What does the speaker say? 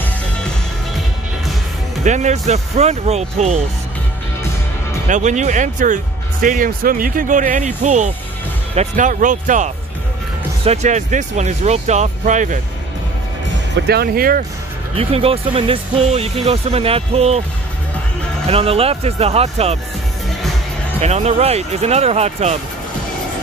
Then there's the front row pools. Now when you enter Stadium Swim, you can go to any pool that's not roped off, such as this one is roped off private. But down here, you can go swim in this pool, you can go swim in that pool. And on the left is the hot tubs. And on the right is another hot tub.